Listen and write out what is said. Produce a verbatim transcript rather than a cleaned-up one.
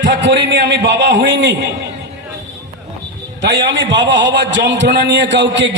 করিনি, আমি বাবা হইনি, তাই আমি বাবা হবার যন্ত্রণা নিয়ে কাউকে।